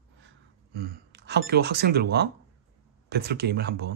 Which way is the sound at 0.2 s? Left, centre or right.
Right.